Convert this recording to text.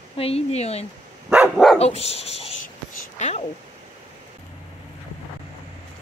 What are you doing? Oh, shh, shh, ow.